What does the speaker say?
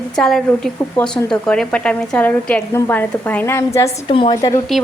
চালের রুটি খুব পছন্দ করে, বাট আমি চালের রুটি একদম বানাতে পারি না। আমি জাস্ট একটু ময়দা রুটি।